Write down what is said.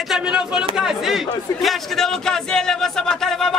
Terminou foi o Lucasinho. Quem acha que deu o Lucasinho, ele levou essa batalha, vai.